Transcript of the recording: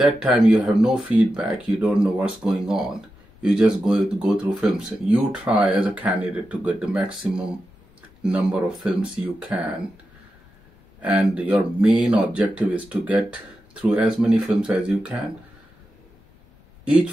That time you have no feedback, you don't know what's going on. You just go through films. You try as a candidate to get the maximum number of films you can, and your main objective is to get through as many films as you can. Each